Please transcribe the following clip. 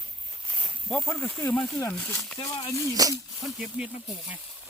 บ่เพิ่นก็ซื้อมาคือกันแต่ว่าอันนี้เพิ่นเก็บเม็ดมาปลูกไง